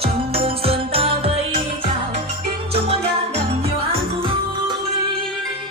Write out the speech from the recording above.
Trong hương xuân ta vẫy chào, kính chúc muôn nhà gặp nhiều an vui.